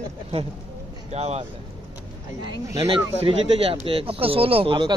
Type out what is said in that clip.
क्या बात है। मैम एक सृजिता जी आपके एक आपका सोलो। आपका।